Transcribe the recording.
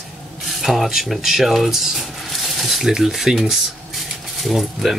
Parchment shells, these little things, you want them.